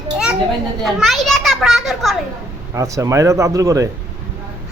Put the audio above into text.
মাইরা তারপর আদর করে। আচ্ছা, মায়েরা তো আদর করে।